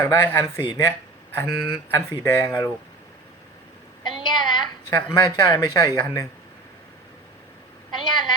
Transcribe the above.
ากได้อันสีเนี้ยอันสีแดงอะลูก อันเนี้ยนะ ใช่ไม่ใช่ไม่ใช่อีกอันหนึ่ง อันเนี้ยนะ